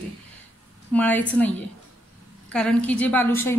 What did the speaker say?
मळायचं नाहीये, कारण की जे बालुशाही.